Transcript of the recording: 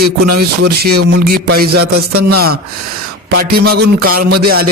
19 वर्षीय मुलगी पायी जात असताना पाठीमागून कारमध्ये आले.